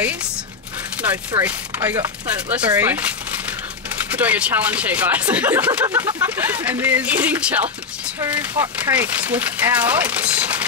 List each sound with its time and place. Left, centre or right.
1.0 s chopping: centre
2.5 s speech: centre